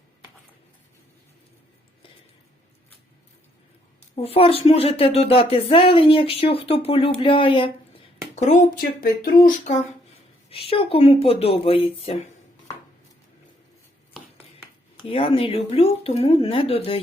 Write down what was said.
У фарш можете додати зелень, якщо хто полюбляє, кропчик, петрушка, що кому подобається. Я не люблю, тому не додаю.